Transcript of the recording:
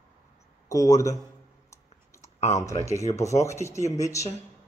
Koorden aantrekken. Je bevochtigt die een beetje.